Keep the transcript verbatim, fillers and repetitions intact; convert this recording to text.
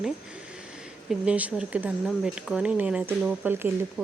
విఘ్నేశ్వరికి దండం పెట్టుకొని నేనైతే లోపలికి వెళ్ళిపో.